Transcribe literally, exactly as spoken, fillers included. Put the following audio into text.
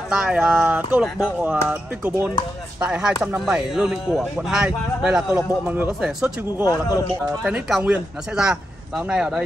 Tại uh, câu lạc bộ uh, Pickleball tại hai trăm năm mươi bảy Lương Định Của, quận hai. Đây là câu lạc bộ mà người có thể search trên Google là câu lạc bộ uh, tennis cao nguyên, nó sẽ ra. Và hôm nay ở đây.